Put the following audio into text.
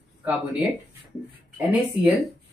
Carbonate, NaCl।